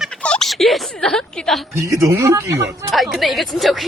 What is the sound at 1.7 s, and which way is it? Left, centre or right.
Speech, right.